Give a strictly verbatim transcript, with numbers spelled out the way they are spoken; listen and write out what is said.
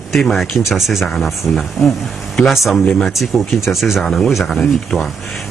Motema ya Kinshasa ezalaka na Funa. Place emblématique oyo Kinshasa ezalaka Nango ezalaka na Victoire.